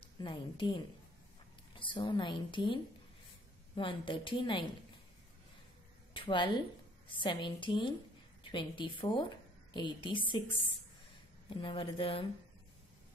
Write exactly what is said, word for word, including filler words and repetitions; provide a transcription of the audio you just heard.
Nineteen. So nineteen, one thirty nine, twelve, seventeen, twenty four, eighty six. என்ன வருது?